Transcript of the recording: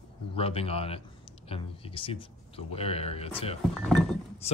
rubbing on it, and you can see the wear area too.